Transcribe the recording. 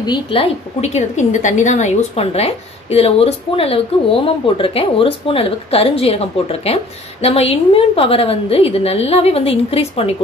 வீட்டில் இப்போ குடிக்கிறதுக்கு இந்த தண்ணி தான் நான் யூஸ் பண்ணுறேன். இதில் ஒரு ஸ்பூன் அளவுக்கு ஓமம் போட்டிருக்கேன், ஒரு ஸ்பூன் அளவுக்கு கருஞ்சீரகம் போட்டிருக்கேன். நம்ம இம்யூன் பவரை வந்து இது நல்லாவே வந்து இன்க்ரீஸ் பண்ணி.